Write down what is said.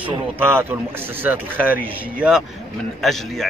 السلطات والمؤسسات الخارجية من أجل.